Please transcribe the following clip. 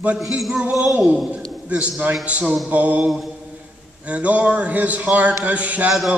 But he grew old, this knight so bold, and o'er his heart a shadow.